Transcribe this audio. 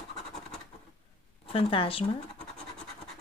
Fantasma.